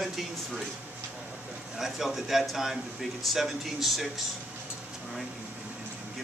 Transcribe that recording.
17.3. And I felt at that time to make it 17.6, all right, and give